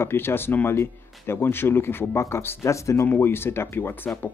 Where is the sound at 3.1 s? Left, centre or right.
Left.